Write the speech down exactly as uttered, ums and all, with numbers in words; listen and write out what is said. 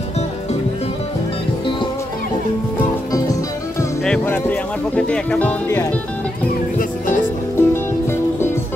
এই পরে তুই আমার পকেটে একটা পাউন্ড দিয়ে আয়।